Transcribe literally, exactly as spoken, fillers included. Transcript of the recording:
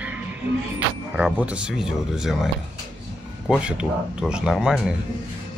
Работа с видео, друзья мои. Кофе тут тоже нормальный.